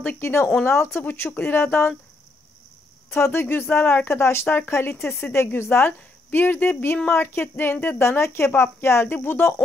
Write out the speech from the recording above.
Yine 16,5 liradan. Tadı güzel arkadaşlar, kalitesi de güzel. Bir de BİM marketlerinde dana kebap geldi. Bu da